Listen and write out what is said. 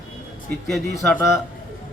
इत्यादी साठा.